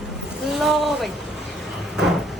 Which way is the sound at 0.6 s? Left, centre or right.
Centre.